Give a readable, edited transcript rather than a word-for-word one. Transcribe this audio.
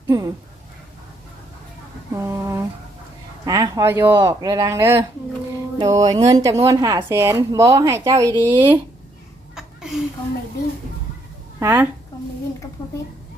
อ่ะพอโยกเลยลังเด้อ โดยเงินจำนวน500,000บ่ให้เจ้าอีดี ของแม่บิน ฮะ ของแม่บินกับพ่อเพชร.